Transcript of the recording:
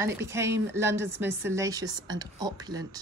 And it became London's most salacious and opulent